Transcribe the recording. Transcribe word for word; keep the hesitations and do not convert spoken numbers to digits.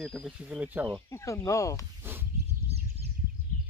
To by ci wyleciało. No.